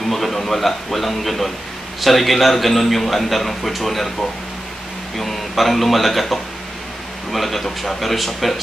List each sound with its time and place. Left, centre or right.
0.1 s a man's voice: centre
5.1 s a man's voice: centre